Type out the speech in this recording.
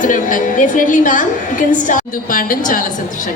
ఉంటాను. Definitely, ma'am. You can start. పాడడం చాలా సంతోషంగా.